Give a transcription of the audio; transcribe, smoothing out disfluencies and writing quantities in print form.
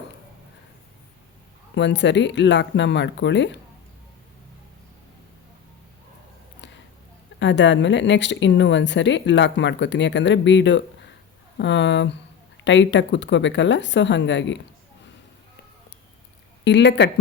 ಒಂದು ಸರಿ ಲಾಕ್ನ ಮಾಡ್ಕೊಳ್ಳಿ. ಅದಾದಮೇಲೆ ನೆಕ್ಸ್ಟ್ ಇನ್ನೂ ಒಂದು ಸರಿ ಲಾಕ್ ಮಾಡ್ಕೋತೀನಿ, ಯಾಕಂದರೆ ಬೀಡು ಟೈಟಾಗಿ ಕೂತ್ಕೋಬೇಕಲ್ಲ, ಸೊ ಹಾಗಾಗಿ ಇಲ್ಲೇ ಕಟ್.